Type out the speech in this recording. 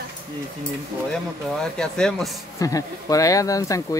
Y si ni podemos, pero a ver qué hacemos. Por ahí andan.